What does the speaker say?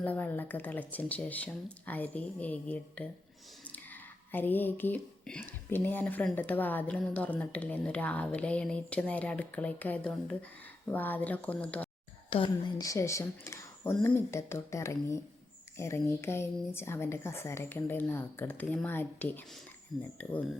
വെള്ളമൊക്കെ തിളച്ചതിന് ശേഷം അരി വേകിയിട്ട്, അരി വേകി. പിന്നെ ഞാൻ ഫ്രണ്ടത്തെ വാതിലൊന്നും തുറന്നിട്ടില്ലായിരുന്നു. രാവിലെ എണീറ്റ് നേരെ അടുക്കളയ്ക്കായതുകൊണ്ട് വാതിലൊക്കെ ഒന്ന് തുറന്നതിന് ശേഷം ഒന്ന് മുറ്റത്തോട്ട് ഇറങ്ങിക്കഴിഞ്ഞ് അവന്റെ കസേരയൊക്കെ ഉണ്ടായിരുന്നു, അതൊക്കെ എടുത്ത് ഞാൻ മാറ്റി. എന്നിട്ട് ഒന്ന്.